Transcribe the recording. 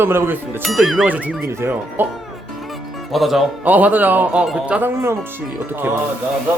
한번 해보겠습니다. 진짜 유명하신 중국인이세요. 어? 바다자오. 아, 바다자. 그 짜장면 혹시 어떻게? 나.